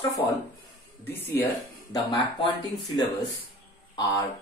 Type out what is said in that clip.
First of all, this year the map pointing syllabus are